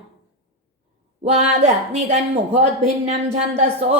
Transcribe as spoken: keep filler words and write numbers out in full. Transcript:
വാഗഗ്നി തന്മുഖോദ്ഭിന്നം ഛന്ദസോ.